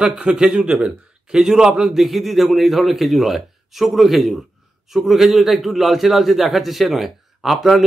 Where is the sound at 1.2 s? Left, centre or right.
Centre.